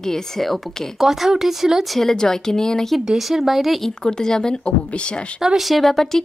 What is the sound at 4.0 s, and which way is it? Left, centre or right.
Speech, centre.